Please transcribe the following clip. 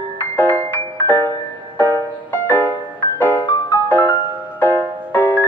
(no speech)